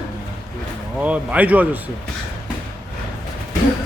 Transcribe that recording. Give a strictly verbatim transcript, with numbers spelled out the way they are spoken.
어, 많이 좋아졌어요.